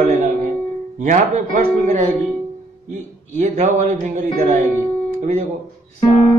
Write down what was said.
लेना है। यहाँ पे फर्स्ट फिंगर आएगी, ये ध वाली फिंगर इधर आएगी। अभी देखो सा।